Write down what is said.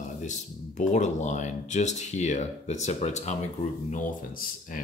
This borderline just here that separates Army Group North and